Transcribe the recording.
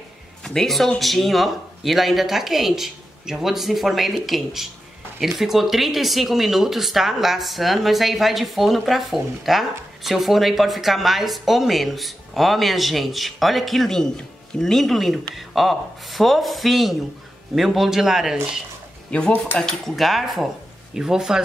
Bem soltinho, ó. E ele ainda tá quente. Já vou desenformar ele quente. Ele ficou 35 minutos, tá? Lá assando, mas aí vai de forno pra forno, tá? Seu forno aí pode ficar mais ou menos. Ó, minha gente, olha que lindo. Que lindo, lindo. Ó, fofinho. Meu bolo de laranja. Eu vou aqui com o garfo, ó, e vou fazer.